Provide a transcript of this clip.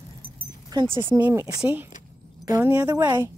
Princess Mimi, see? Going the other way.